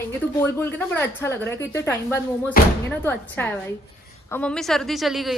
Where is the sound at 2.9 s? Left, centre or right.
Centre.